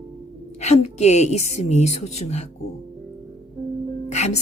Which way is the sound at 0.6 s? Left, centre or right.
Left.